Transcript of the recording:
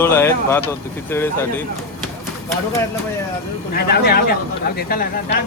आहेत भात होत खिचडीसाठी. नाही, जाऊ दे, जाऊ दे, जाऊ दे, चला, जा.